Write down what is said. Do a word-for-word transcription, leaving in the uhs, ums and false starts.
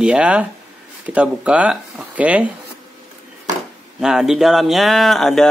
Dia kita buka, oke. Nah, di dalamnya ada.